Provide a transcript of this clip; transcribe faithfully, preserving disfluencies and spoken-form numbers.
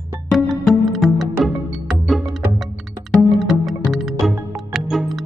(no speech)